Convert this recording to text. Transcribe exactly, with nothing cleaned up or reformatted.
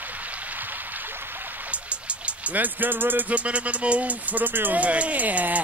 Let's get ready to minimum move for the music. Yeah.